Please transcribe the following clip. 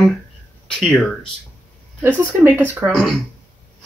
Tears. This is gonna make us cry.